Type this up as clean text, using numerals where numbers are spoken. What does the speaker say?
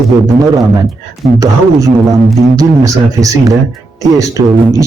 Ve buna rağmen daha uzun olan dingil mesafesiyle DS4'ün.